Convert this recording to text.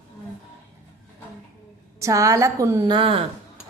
చాలకున్నా.